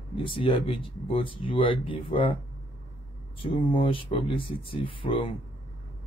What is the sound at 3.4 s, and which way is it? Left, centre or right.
Speech, centre.